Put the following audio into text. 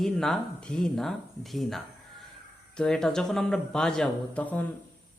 না ধি না ধি না। তো এটা যখন আমরা বাজাবো তখন